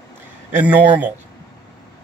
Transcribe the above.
And normal.